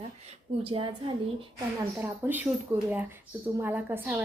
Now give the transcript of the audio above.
पूजा झाली त्यानंतर आपण शूट करूया. तर तुम्हाला कसा